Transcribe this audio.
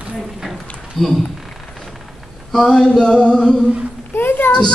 I love to.